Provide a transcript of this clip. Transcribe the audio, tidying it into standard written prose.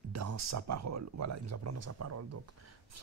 dans sa parole. Voilà, il nous apprend dans sa parole. Donc,